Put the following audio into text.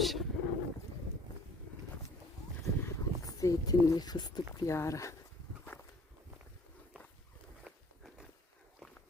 Zeytin ve fıstık diyarı.